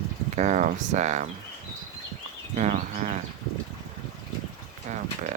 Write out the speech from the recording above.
93 95 98.